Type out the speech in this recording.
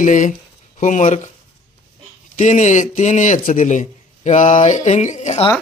दिले होमवर्क, तीन तीन याचं दिलंय. हा.